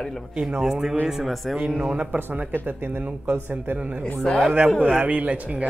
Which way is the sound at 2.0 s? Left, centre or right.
Right.